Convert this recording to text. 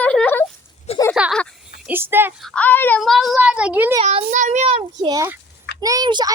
İşte öyle mallar da gülüyor, anlamıyorum ki. Neymiş?